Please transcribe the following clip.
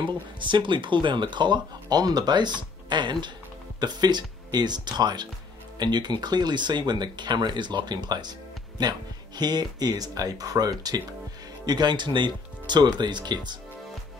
Simply pull down the collar on the base and the fit is tight, and you can clearly see when the camera is locked in place. Now, here is a pro tip. You're going to need two of these kits.